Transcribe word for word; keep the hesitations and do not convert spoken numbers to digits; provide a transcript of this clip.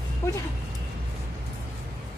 보자.